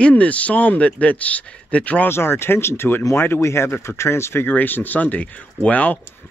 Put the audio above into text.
In this psalm that draws our attention to it, and why do we have it for Transfiguration Sunday? Well,